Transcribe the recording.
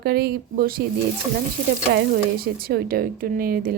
তরকারি বসিয়ে দিয়েছিলাম, সেটা প্রায় হয়ে এসেছে, ওইটাও একটু নেড়ে দিলাম।